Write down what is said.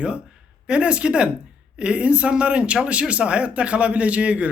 Ben eskiden insanların çalışırsa hayatta kalabileceği.